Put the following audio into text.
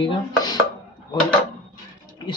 और।